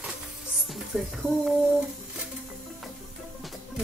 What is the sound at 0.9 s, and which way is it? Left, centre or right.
Speech, centre.